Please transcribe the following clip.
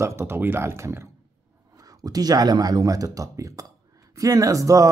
ضغطة طويلة على الكاميرا وتيجي على معلومات التطبيق. في عندنا إصدار.